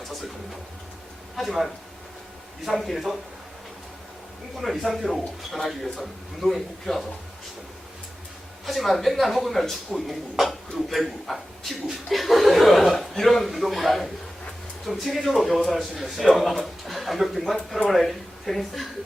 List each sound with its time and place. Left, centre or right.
1.4 s speech: centre
4.5 s speech: centre
8.6 s speech: centre